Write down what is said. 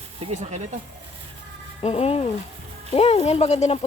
Sige, isang kilo ito. Yan, maganda ng.